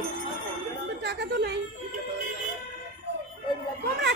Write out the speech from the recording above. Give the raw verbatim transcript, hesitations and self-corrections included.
টাকা তো নাই। তোমরা।